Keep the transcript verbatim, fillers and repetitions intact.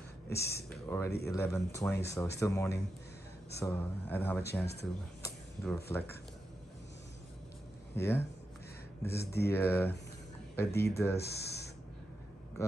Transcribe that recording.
It's already eleven twenty, so it's still morning. So I don't have a chance to do a flick. Yeah, this is the uh, Adidas.